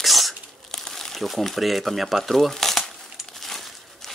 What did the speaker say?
Que eu comprei aí pra minha patroa.